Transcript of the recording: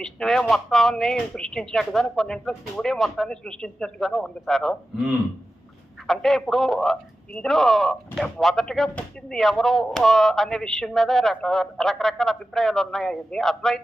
విష్ణువే మొత్తాన్ని సృష్టించినట్టుగాను, కొన్నింట్లో శివుడే మొత్తాన్ని సృష్టించినట్టుగాను ఉంది సార్. అంటే ఇప్పుడు ఇందులో అంటే మొదటగా పుట్టింది ఎవరు అనే విషయం మీద రకరకాల అభిప్రాయాలు ఉన్నాయి. ఇది అద్వైత.